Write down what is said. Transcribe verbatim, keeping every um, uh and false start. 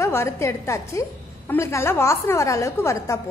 வறுத்து எடுத்தாச்சு. நம்மளுக்கு நல்லா வாசனை வர அளவுக்கு வறுத்தா போதும்.